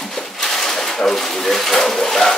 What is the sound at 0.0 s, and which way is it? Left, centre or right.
Speech, centre.